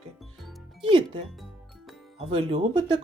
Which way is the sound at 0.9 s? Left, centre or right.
Centre.